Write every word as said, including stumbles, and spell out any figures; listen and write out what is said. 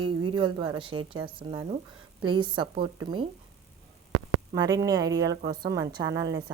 ఈ వీడియోల ద్వారా షేర్ చేస్తున్నాను. Please support me. మరిన్ని ఐడియాల కోసం మన ఛానల్ని.